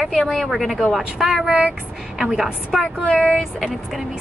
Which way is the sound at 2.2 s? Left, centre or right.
Centre.